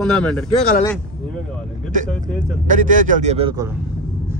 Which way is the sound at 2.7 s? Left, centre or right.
Right.